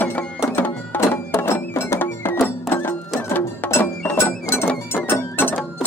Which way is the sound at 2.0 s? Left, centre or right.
Left.